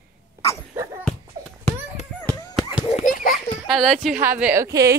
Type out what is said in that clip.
I let you have it, okay?